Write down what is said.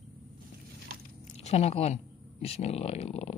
Sana kawan. Bismillahirrahmanirrahim.